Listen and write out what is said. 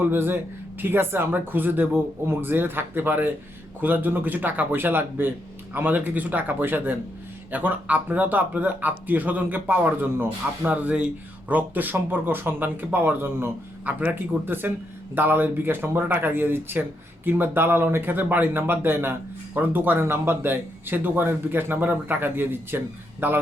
বলবে যে ঠিক আছে আমরা খুঁজে দেব, অমুক জেলে থাকতে পারে, খোঁজার জন্য কিছু টাকা পয়সা লাগবে, আমাদেরকে কিছু টাকা পয়সা দেন। এখন আপনারা তো আপনাদের আত্মীয় স্বজনকে পাওয়ার জন্য, আপনার যেই রক্তের সম্পর্ক সন্তানকে পাওয়ার জন্য আপনারা কি করতেছেন, দালালের বিকাশ নম্বরে টাকা দিয়ে দিচ্ছেন, কিংবা দালাল অনেক ক্ষেত্রে বাড়ির নাম্বার দেয় না, কারণ দোকানের নাম্বার দেয়, সে দোকানের বিকাশ নাম্বারে আপনি টাকা দিয়ে দিচ্ছেন দালাল।